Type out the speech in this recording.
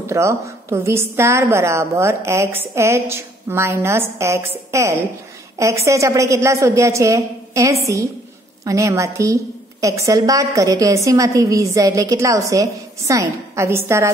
સૂત્ર, તો વિસ્તાર બરાબર XH minus XL. XH આપણે કેટલા શોધ્યા છે? 80, અને એમાંથી એક્સએલ બાદ કરીએ તો 80માંથી 20 જાય એટલે કેટલા આવશે? 60. આ વિસ્તાર.